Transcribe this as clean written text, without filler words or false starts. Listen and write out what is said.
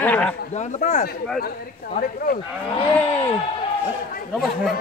Jangan lepas. Tarik terus.